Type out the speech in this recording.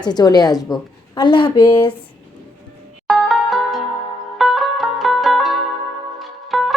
চলে আসবো। আল্লাহ হাফেজ।